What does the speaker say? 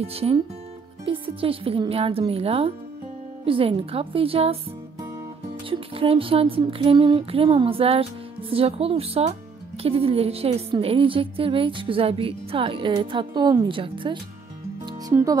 İçin bir streç film yardımıyla üzerini kaplayacağız. Çünkü krem şanti kremamız eğer sıcak olursa kedi dilleri içerisinde eriyecektir ve hiç güzel bir tatlı olmayacaktır. Şimdi